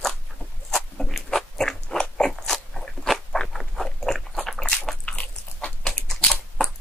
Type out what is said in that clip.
(no speech)